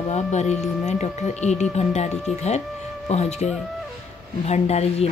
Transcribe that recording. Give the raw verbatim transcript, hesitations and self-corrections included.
बाबा बरेली में doctor A D Bhandari के घर पहुंच गए। भंडारी जी।